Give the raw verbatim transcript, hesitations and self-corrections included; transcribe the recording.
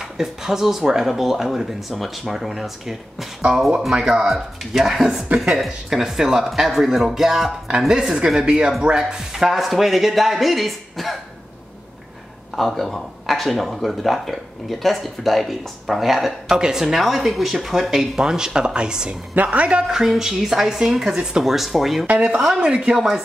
If puzzles were edible, I would have been so much smarter when I was a kid. Oh my God. Yes, bitch. It's gonna fill up every little gap. And this is gonna be a breakfast way to get diabetes. I'll go home. Actually, no, I'll go to the doctor and get tested for diabetes. Probably have it. Okay, so now I think we should put a bunch of icing. Now, I got cream cheese icing because it's the worst for you. And if I'm gonna kill myself,